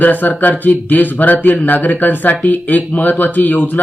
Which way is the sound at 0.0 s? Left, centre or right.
Left.